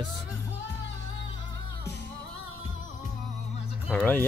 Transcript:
All right,